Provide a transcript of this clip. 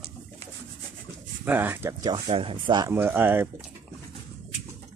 បាទចាប់ចុះទៅហើយសាកមើលឲ្យ។